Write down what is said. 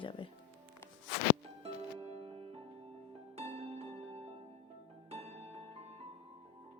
যাবে।